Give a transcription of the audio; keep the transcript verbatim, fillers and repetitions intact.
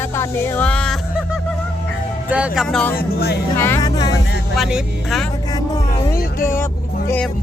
ตอนนี้ว่า เจอกับน้องฮะ วันนี้ฮะ อุ้ยเก็บเก็บ